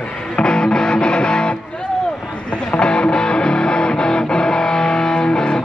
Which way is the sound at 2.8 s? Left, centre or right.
Left.